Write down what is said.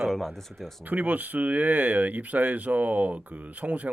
얼마 안 됐을 때였습니다. 투니버스에 입사해서 그 성우생.